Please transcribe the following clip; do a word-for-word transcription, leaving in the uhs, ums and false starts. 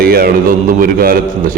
ഇതൊന്നും ഒരു കാലത്തും.